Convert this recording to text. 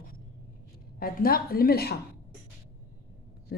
عندنا الملحة.